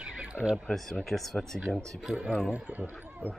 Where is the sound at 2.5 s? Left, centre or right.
Right.